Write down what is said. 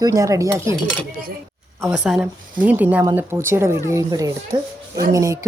ഞാൻ റെഡിയാക്കി എടുത്തു. അവസാനം മീൻ തിന്നാൻ വന്ന പൂച്ചയുടെ വീഡിയോയും കൂടെ എടുത്ത് എങ്ങനെയൊക്കെയോ.